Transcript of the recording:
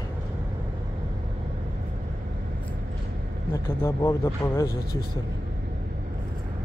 Neka da Bog da poveze cisternu.